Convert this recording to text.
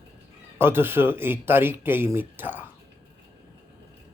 অথচ এই তারিখটাই মিথ্যা।